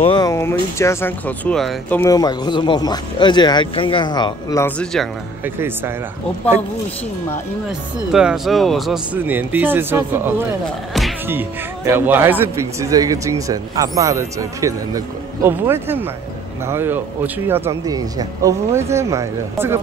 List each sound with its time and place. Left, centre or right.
0.0 s speech: centre
8.1 s speech: centre